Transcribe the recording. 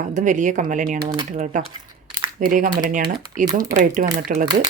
ഇതും വലിയ കമ്മൽ തന്നെയാണ് വന്നിട്ടുള്ളത് കേട്ടോ. വലിയ കമ്മൽ തന്നെയാണ്. ഇതും റേറ്റ് വന്നിട്ടുള്ളത്.